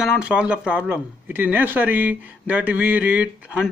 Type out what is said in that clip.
Cannot solve the problem. It is necessary that we read.